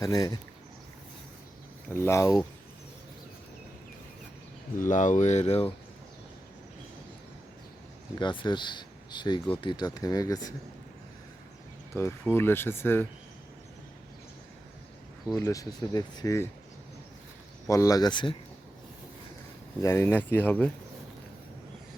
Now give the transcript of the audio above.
এখানে লাউয়েরও গাছের সেই গতিটা থেমে গেছে, তবে ফুল এসেছে, ফুল এসেছে দেখছি পল্লা গাছে, জানি না কি হবে।